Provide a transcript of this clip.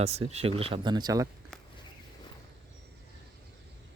আছে, সেগুলো সাবধানে চালাক।